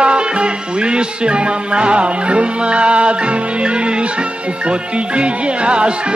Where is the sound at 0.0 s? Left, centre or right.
Right.